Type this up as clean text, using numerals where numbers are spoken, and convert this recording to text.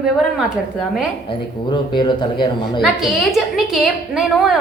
ఎవరని మాట్లాడుతుంది ఆమె? అది నీకు ఊరు పేరు తలకాయ మళ్ళీ. నీకేం నేను.